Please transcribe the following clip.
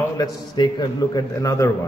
Now let's take a look at another one.